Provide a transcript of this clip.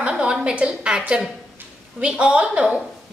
A non-metal atom. We all know